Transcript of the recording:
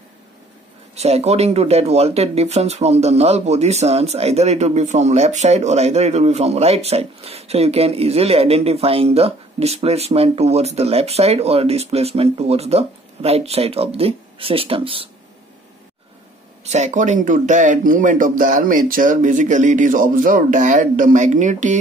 So according to that voltage difference from the null positions, either it will be from left side or either it will be from right side. So you can easily identifying the displacement towards the left side or displacement towards the right side of the systems. So according to that movement of the armature, basically it is observed that the magnitude